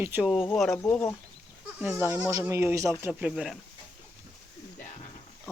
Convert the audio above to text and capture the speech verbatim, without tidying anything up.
Цього гора Богу. Не знаю, може, ми його і завтра приберемо. Да.